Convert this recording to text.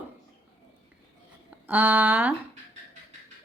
A.